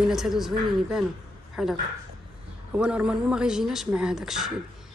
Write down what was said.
هادو زوينين يبانو بحال هكا. هو normalement ما غيجيناش مع هداك الشيء.